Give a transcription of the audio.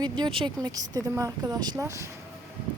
Video çekmek istedim arkadaşlar.